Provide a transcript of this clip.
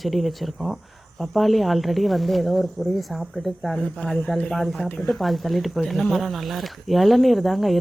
செடி வச்சுருக்கோம். பப்பாளி ஆல்ரெடி வந்து ஏதோ ஒரு குருவி சாப்பிட்டுட்டு பாதி சாப்பிட்டுட்டு பாதி தள்ளிட்டு போயிட்டு மரம் நல்லாயிருக்கு. இளநீர் தாங்க.